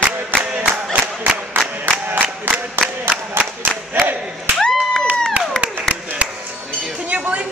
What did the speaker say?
Can you believe?